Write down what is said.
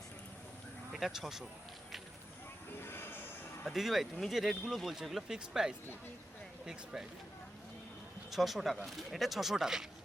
এটা 600। আর দিদিভাই, তুমি যে রেটগুলো বলছো এগুলো ফিক্সড প্রাইস কি? ফিক্সড প্রাইস 600 টাকা। এটা 600 টাকা।